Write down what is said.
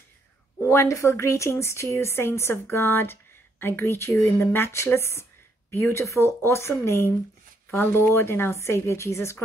Wonderful greetings to you, saints of God. I greet you in the matchless, beautiful, awesome name of our Lord and our Savior, Jesus Christ.